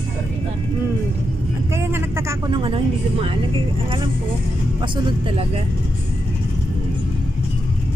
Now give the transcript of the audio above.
Kaya nga nagtaka ako ng ano, hindi dumaan. Ang alam ko, pasulod talaga.